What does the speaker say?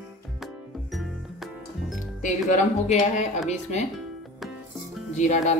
तेल गरम हो गया है, अभी इसमें जीरा डाल।